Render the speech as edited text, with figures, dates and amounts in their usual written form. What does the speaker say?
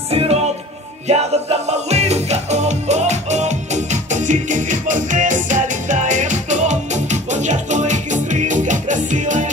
Сироп, ягода малинка, оп-оп-оп, тільки підморгни, залітає в топ, в очах твоїх іскринка, красива.